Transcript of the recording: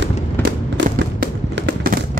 (no speech)